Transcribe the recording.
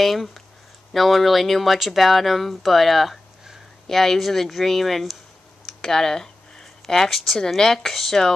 No one really knew much about him, but yeah, he was in the Dream and got a axe to the neck. So.